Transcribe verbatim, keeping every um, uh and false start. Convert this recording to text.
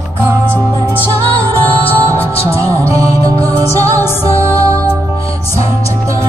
거짓말처럼 달이 더 커졌어. 살짝.